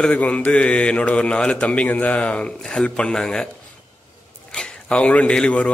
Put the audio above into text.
அதுக்கு வந்து என்னோட ஒரு 4 தம்பிங்க தான் ஹெல்ப் பண்ணாங்க. அவங்களும் டெய்லி வருவாங்க.